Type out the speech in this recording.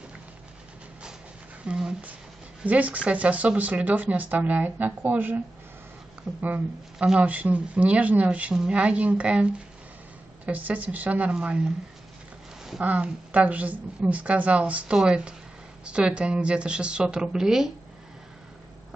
Вот. Здесь, кстати, особо следов не оставляет на коже. Как бы она очень нежная, очень мягенькая. То есть с этим все нормально. Также не сказала, стоит они где-то 600 рублей.